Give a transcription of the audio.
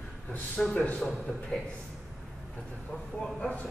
The surface of the paste. But for us.